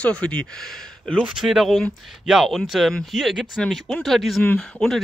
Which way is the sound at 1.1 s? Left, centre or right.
Centre.